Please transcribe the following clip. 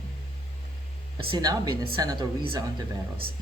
Sinabi ni Senator Risa Hontiveros,